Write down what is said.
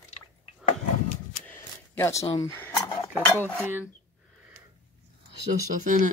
Got some Coca-Cola cans. Still stuff in it.